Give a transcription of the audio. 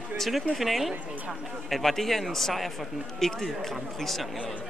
Tillykke med finalen. Tak. Var det her en sejr for den ægte Grand Prix-sang, eller hvad?